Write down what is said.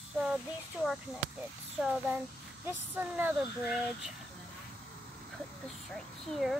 So these two are connected. So then this is another bridge. Put this right here.